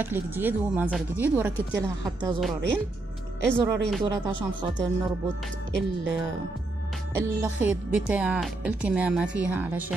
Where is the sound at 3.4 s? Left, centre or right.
Centre.